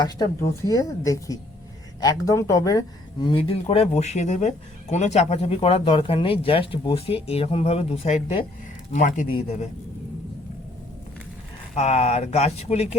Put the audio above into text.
গাছটা বসিয়ে দেখি, একদম টবের মিডিল করে বসিয়ে দেবে, কোনো চাপাচাপি করার দরকার নেই, জাস্ট বসিয়ে এরকমভাবে দু সাইড দিয়ে মাটি দিয়ে দেবে। আর গাছগুলিকে।